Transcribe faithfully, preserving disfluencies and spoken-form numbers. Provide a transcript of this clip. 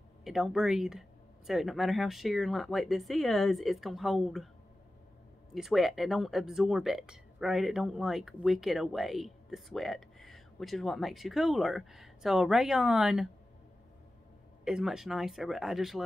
It don't breathe. So it don't matter how sheer and lightweight this is, it's gonna hold your sweat. It don't absorb it, right? It don't like wick it away, the sweat, which is what makes you cooler. So a rayon is much nicer, but I just love